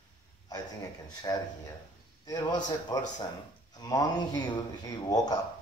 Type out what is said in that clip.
I think I can share here. There was a person, morning he woke up.